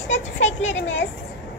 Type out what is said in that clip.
İşte tüfeklerimiz.